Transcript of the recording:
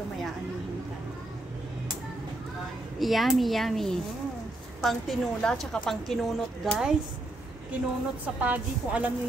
Mayaan ka. Yummy, yummy. Pang tinula, tsaka pang kinunot, guys. Kinunot sa pagi, kung alam niyo.